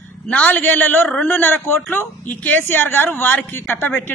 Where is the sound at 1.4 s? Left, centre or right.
Left.